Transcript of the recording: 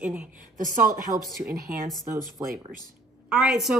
The salt helps to enhance those flavors. All right, so